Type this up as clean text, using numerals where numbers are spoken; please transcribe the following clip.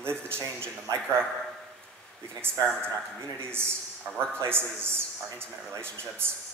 Live the change in the micro. We can experiment in our communities, our workplaces, our intimate relationships.